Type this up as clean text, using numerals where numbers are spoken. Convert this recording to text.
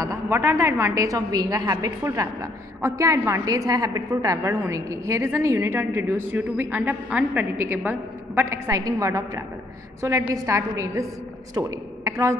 What are the advantage of being a habitful traveller? और क्या advantage है हैबिटफुल traveller होने की? Here is an unit introduce you to be unpredictable but exciting world of travel. So let we start to read this story. Across.